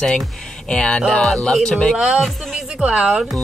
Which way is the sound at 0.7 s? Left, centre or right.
Centre.